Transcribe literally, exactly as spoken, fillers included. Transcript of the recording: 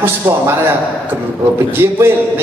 Possible បានថាពជាពេល។